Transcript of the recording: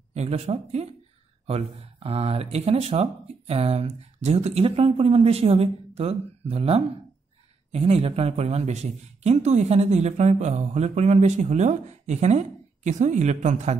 এগুলো সব কি হোল। আর এখানে সব যেহেতু ইলেকট্রনের পরিমাণ বেশি হবে, তো ধরলাম এখানে ইলেকট্রনের পরিমাণ বেশি, কিন্তু এখানে তো ইলেকট্রনের হোলের পরিমাণ বেশি হলেও এখানে কিছু ইলেকট্রন থাকবে।